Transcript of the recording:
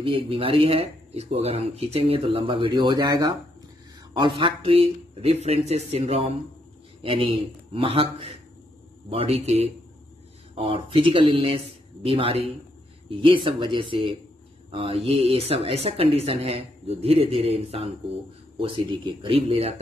भी एक बीमारी है, इसको अगर हम खींचेंगे तो लंबा वीडियो हो जाएगा। Olfactory references syndrome यानी महक बॉडी के और फिजिकल इलनेस बीमारी, ये सब वजह से ये सब ऐसा कंडीशन है जो धीरे धीरे इंसान को ओसीडी के करीब ले जाता।